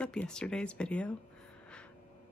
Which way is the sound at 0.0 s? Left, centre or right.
Centre.